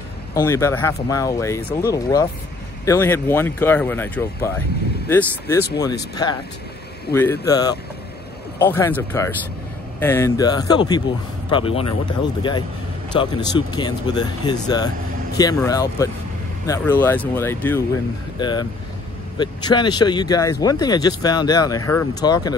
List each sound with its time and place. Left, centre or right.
0.3 s speech: centre
7.2 s speech: centre